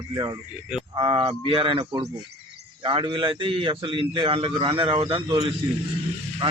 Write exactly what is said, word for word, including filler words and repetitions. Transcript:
పిల్లవాడు, ఆ బిఆర్ అయిన కొడుకు. ఆడవీళ్ళు అయితే ఈ అసలు ఇంట్లో వాళ్ళకి రానే రావద్దని తోలిస్తుంది.